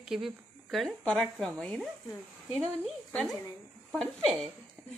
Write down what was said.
ಕೆಬಿಗಳ ಪರಾಕ್ರಮ ಏನ ಏನೋ ನೀ ಪನ್ಪೆ.